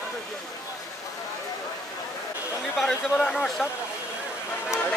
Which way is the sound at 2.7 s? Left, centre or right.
Centre.